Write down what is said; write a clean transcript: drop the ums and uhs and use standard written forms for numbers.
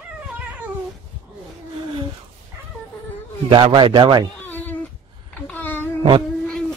Давай, давай. Вот.